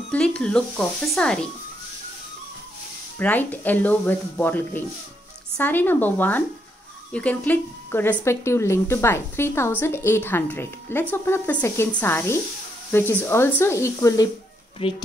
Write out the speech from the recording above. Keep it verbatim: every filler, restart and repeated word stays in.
Complete look of the saree. Bright yellow with bottle green. Saree number one, you can click respective link to buy, three thousand eight hundred. Let's open up the second saree, which is also equally pretty.